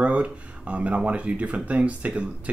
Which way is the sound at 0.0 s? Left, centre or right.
Right.